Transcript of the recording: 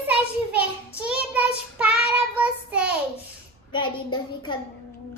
Divertidas para vocês. Garida fica.